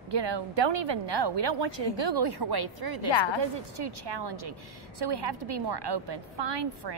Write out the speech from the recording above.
don't even know. We don't want you to Google your way through this because it's too challenging. So we have to be more open. Find friends.